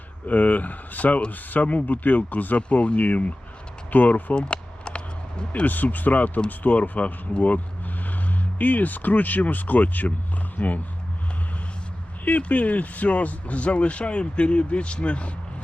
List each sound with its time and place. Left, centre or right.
0.3 s speech: left
2.6 s speech: left
4.4 s a sound: left
5.6 s speech: left
10.6 s speech: left
12.4 s speech: left